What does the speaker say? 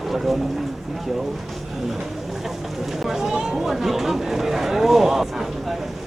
จะโดนสีเขียว โอ้